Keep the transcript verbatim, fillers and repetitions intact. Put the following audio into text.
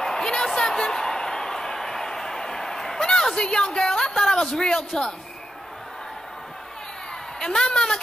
You know something? When I was a young girl, I thought I was real tough. And my mama